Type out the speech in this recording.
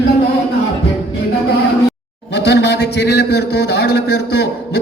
మతోన్మాద చర్యల పేరుతో, దాడుల పేరుతో.